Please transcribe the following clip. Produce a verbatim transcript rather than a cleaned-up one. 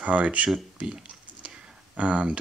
How it should be. Um,